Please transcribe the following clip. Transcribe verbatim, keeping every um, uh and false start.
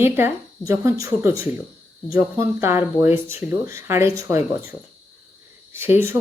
মেয়েটা যখন ছোট ছিল, যখন তার বয়স ছিল সাড়ে ছয় বছর, সেই সময়।